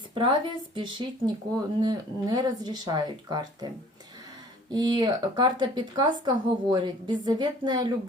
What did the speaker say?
Справі спішить нікого не розрішають карти. І карта підказка говорить: беззаветная любов.